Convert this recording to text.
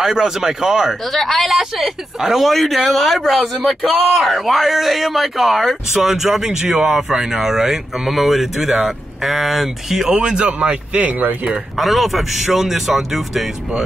Eyebrows in my car. Those are eyelashes. I don't want your damn eyebrows in my car. Why are they in my car? So I'm dropping Gio off right now, right? I'm on my way to do that. And he opens up my thing right here. I don't know if I've shown this on Doof Days, but